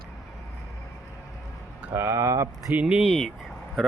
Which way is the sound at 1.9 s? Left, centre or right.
Right.